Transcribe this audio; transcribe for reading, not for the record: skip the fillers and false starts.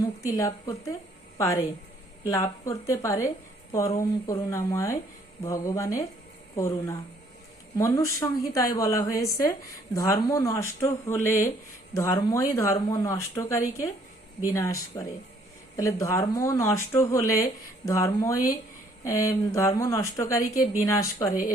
মুক্তি লাভ করতে পারে, লাভ করতে পারে পরম করুণাময় ভগবানের করুণা। মনুসংহিতায় বলা হয়েছে, ধর্ম নষ্ট হলে ধর্মই ধর্ম নষ্টকারীকে বিনাশ করে। তাহলে ধর্ম নষ্ট হলে ধর্মই ধর্ম নষ্টকারীকে বিনাশ করে।